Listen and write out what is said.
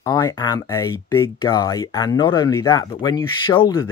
I am a big guy, and not only that, but when you shoulder